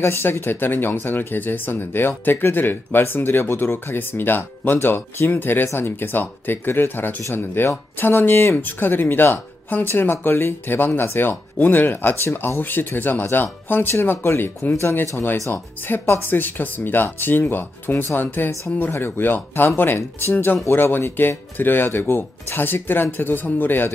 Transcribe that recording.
시작이 됐다는 영상을 게재했었는데요. 댓글들을 말씀드려보도록 하겠습니다. 먼저 김데레사님께서 댓글을 달아주셨는데요. 찬원님 축하드립니다. 황칠막걸리 대박나세요. 오늘 아침 9시 되자마자 황칠막걸리 공장에 전화해서 3박스 시켰습니다. 지인과 동서한테 선물하려고요. 다음번엔 친정 오라버니께 드려야 되고 자식들한테도 선물해야